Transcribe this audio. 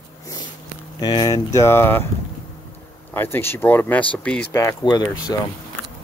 And I think she brought a mess of bees back with her. So.